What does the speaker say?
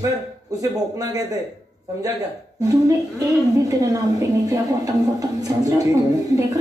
फिर उसे भोंकना कहते हैं, समझा क्या? तूने एक भी तेरे नाम पे नहीं किया गौतम गौतम, समझ रहे हो? देख।